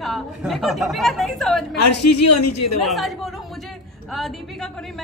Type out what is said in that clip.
मेरे को दीपिका नहीं समझ में। अर्शी जी होनी चाहिए। मैं सच बोलूं, मुझे दीपिका को नहीं।